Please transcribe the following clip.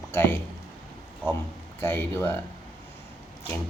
ไก่ อ่อมไก่หรือว่าแกง